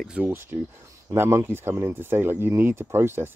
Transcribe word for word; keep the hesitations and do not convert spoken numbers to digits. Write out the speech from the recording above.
Exhaust you. And that monkey's coming in to say, like, you need to process.